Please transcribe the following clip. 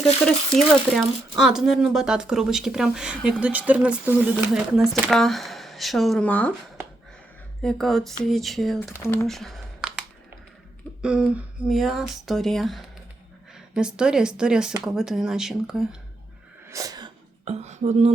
Така красива прям. А, тут, мабуть, батат в коробочці, прям як до 14 лютого, як у нас така шаурма, яка от свічує отаку може. Я історія. Історія з соковитою начинкою. В одному.